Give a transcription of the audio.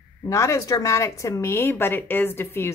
Not as dramatic to me, but it is diffusing.